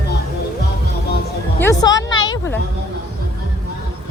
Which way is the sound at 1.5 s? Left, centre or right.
Centre.